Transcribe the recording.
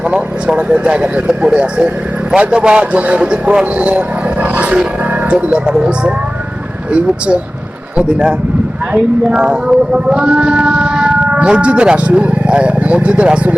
এখনো সড়কের জায়গাটাতে পড়ে আছে। হয়তো বা জমি অধিগ্রহণ নিয়ে কিছু জটিলতা রয়েছে। এই হচ্ছে মদিনা মসজিদের রাসূল।